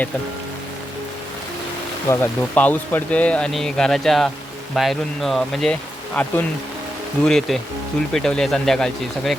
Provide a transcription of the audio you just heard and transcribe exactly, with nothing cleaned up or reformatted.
येतात. बघा, दो पाऊस पडतोय आणि घराच्या बाहेरून, अं, म्हणजे आतून धूर येतोय. चूल पेटवली आहे संध्याकाळची सगळे.